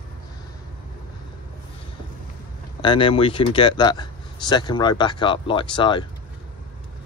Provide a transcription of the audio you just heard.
And then we can get that second row back up like so.